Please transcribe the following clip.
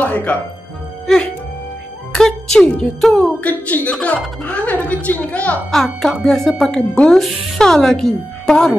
Eh, Kak. Eh, kecil je tu. Kecil ke, Kak? Mana ada kecil ni, Kak? Akak biasa pakai besar lagi. Baru.